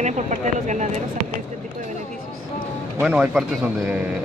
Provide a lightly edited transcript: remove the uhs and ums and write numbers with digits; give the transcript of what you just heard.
Por parte de los ganaderos ante este tipo de beneficios. Bueno, hay partes donde